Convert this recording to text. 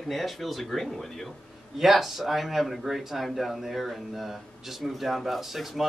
Nashville's agreeing with you. Yes, I'm having a great time down there, and just moved down about 6 months.